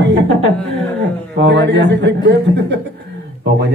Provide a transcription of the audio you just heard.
Pokoknya Jangan dikasih clickbait. Pokoknya.